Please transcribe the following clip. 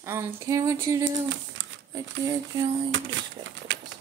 I don't care what you do with your drawing, just get this.